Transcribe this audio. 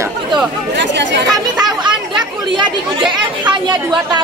Gitu. Kami tahu Anda kuliah di UGM hanya 2 tahun.